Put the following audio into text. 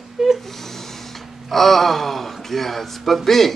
Oh, yes. But being.